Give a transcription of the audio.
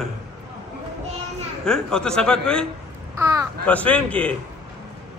او ته سبق وې؟ په سویم کې؟